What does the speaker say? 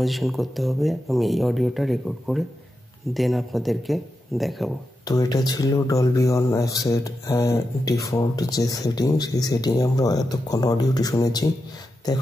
করতে হবে। আমি এই অডিওটা রেকর্ড করে দেন আপনাদেরকে দেখাবো। তো এটা ছিল ডলবি অন অ্যাপসের ডিফল্ট যে সেটিং, সেই সেটিংয়ে আমরা এতক্ষণ অডিওটি শুনেছি।